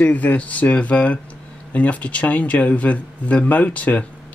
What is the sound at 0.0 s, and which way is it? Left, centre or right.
Speech, centre.